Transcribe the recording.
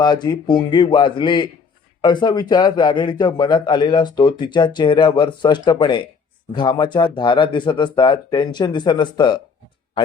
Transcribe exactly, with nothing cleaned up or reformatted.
माझी पुंगी वाजली असा विचार रागिणीच्या मनात आलेला असतो. तिच्या चेहऱ्यावर स्पष्टपणे घामाच्या धारा दिसत असतात, टेन्शन दिसत असतं.